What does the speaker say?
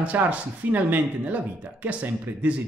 Lanciarsi finalmente nella vita che ha sempre desiderato.